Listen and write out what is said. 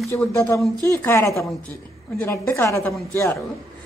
ಮುಂಚಿ ಉದ್ದದ ಮುಂಚಿ ಖಾರದ ಮುಂಚಿ ಒಂಜಿ ರಡ್ಡು ಖಾರದ ಮುಂಚಿ ಯಾರು.